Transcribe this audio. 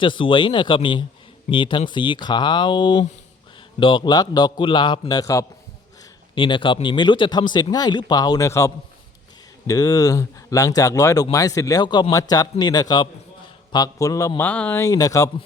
จะสวยนะครับนี่มีทั้งสีขาว ดอกลักดอกกุหลาบนะครับ นี่นะครับนี่ไม่รู้จะทำเสร็จง่ายหรือเปล่านะครับ เด้อหลังจากร้อยดอกไม้เสร็จแล้วก็มาจัดนี่นะครับ ผักผลไม้นะครับ